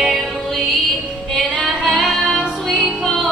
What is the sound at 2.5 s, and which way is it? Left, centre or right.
Music, centre.